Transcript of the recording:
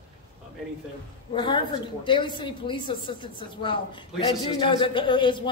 Anything. We're hiring for Daly City Police Assistance as well. Police I do know that there is one.